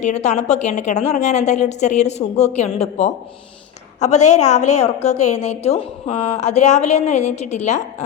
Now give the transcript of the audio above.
ചെറിയൊരു തണുപ്പൊക്കെ ഉണ്ട്. കിടന്നുറങ്ങാൻ എന്തായാലും ഒരു ചെറിയൊരു സുഖമൊക്കെ ഉണ്ട് ഇപ്പോൾ. അപ്പോൾ അതേ രാവിലെ ഉറക്കമൊക്കെ എഴുന്നേറ്റു. അതിരാവിലെ ഒന്നും എഴുന്നേറ്റിട്ടില്ല.